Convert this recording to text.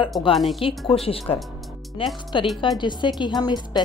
उगाने की कोशिश करें। नेक्स्ट तरीका जिससे कि हम इस